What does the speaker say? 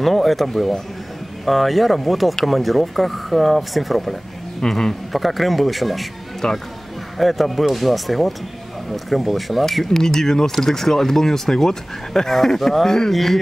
Но это было. Я работал в командировках в Симферополе. Пока Крым был еще наш. Так. Это был 12-й год. Вот Крым был еще наш. Не 90-й, так сказал, это был 90-й год. Да, и